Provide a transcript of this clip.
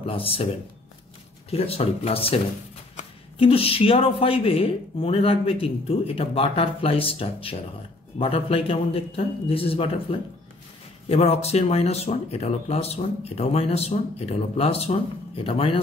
+7, ঠিক আছে, সরি +7। কিন্তু CrO5-এ মনে রাখবে কিন্তু এটা বাটারফ্লাই স্ট্রাকচার হয়। বাটারফ্লাই কেমন দেখতে হয়? This is butterfly. এবার অক্সিজেন -1, এটা হলো +1, এটাও -1, এটা হলো +1, এটা মাইনাস।